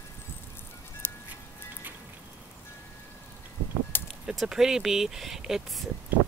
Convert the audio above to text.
It's a pretty bee. It's